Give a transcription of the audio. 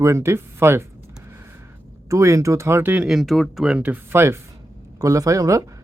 25। 2 into 13 into 25 করলে পাই আমরা।